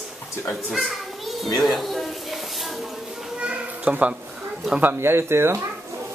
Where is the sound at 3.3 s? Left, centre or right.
Centre.